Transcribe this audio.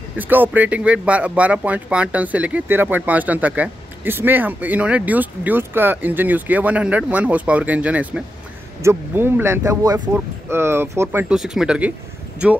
इसका operating wait 12.5 ton से लेके 13.5 टन तक है। इसमें इन्होंने ड्यूस का इंजन यूज़ किया है, 101 हॉर्स पावर का इंजन है इसमें। जो बूम लेंथ है वो है 4.26 मीटर की। जो